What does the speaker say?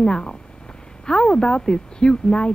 Now, how about this cute night?